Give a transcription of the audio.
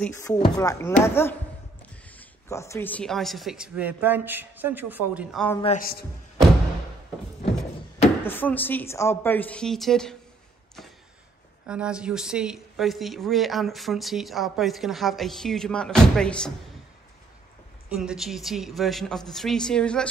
The full black leather. Got a 3-seat Isofix rear bench, central folding armrest. The front seats are both heated, and as you'll see, both the rear and front seats are both going to have a huge amount of space in the GT version of the 3 Series. Let's